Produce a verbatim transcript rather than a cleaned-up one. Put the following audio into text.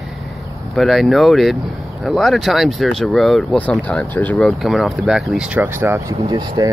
But I noted a lot of times there's a road, well, sometimes there's a road coming off the back of these truck stops. You can just stay.